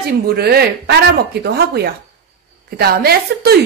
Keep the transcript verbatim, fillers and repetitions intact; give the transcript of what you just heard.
물을 빨아먹기도 하고요. 그 다음에 습도.